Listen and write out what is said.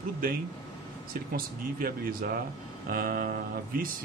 Para o DEM, se ele conseguir viabilizar a vice.